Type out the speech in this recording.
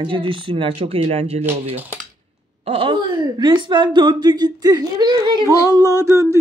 Bence düşsünler, çok eğlenceli oluyor. Aa, resmen döndü gitti. Yemin ederim. Vallahi döndü.